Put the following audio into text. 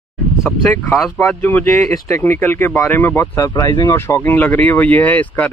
सबसे खास बात जो मुझे इस टेक्निकल के बारे में बहुत सरप्राइजिंग और शॉकिंग लग रही है वो ये है इसका।